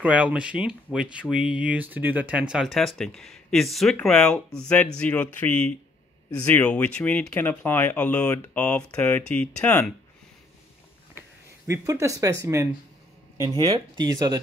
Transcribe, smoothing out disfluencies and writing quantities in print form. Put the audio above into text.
Zicral machine, which we use to do the tensile testing, is Zicral Z030, which means it can apply a load of 30 ton. We put the specimen in here. These are the